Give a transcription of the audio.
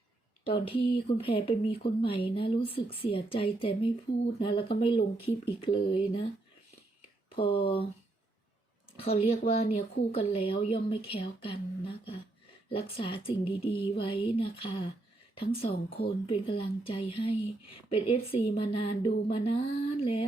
ตอนที่คุณแพรไปมีคนใหม่นะ รู้สึกเสียใจแต่ไม่พูดนะ แล้วก็ไม่ลงคลิปอีกเลยนะ พอ เขาเรียกว่าเนี่ยคู่กันแล้วย่อมไม่แคล้วกันนะคะ รักษาสิ่งดีๆไว้นะคะ ทั้งสองคนเป็นกำลังใจให้เป็น FC มานานดูมานานแล้ว